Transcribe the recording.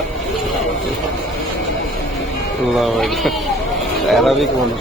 Arabic মানুষ।